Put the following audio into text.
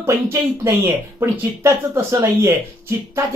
पंचायत नाहीये. पण चित्ताचं तसं नाहीये. चित्तात.